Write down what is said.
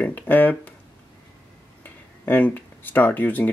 App and start using it.